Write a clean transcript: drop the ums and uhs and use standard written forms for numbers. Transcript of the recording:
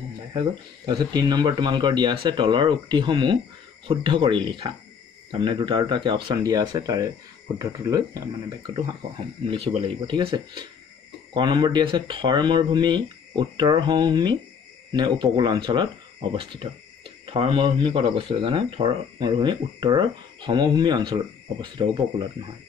হৈ গ'ল। তাৰপিছত 3 নম্বৰ তোমালোকৰ দিয়া আছে, তলৰ উক্তিসমূহ শুদ্ধ কৰি লিখা। তাৰমানে দুটা দুটাকৈ অপশ্যন দিয়া আছে, তাৰে শুদ্ধটো লৈ মানে বাক্যটো লিখিব লাগিব, ঠিক আছে। ক নম্বৰ দিয়া আছে, থৰ মৰুভূমি উত্তৰৰ সমভূমি নে উপকূল অঞ্চলত অৱস্থিত? থৰ মৰুভূমি ক'ত অৱস্থিত জানা? থৰ মৰুভূমি উত্তৰৰ সমভূমি অঞ্চলত অৱস্থিত, উপকূলত নহয়।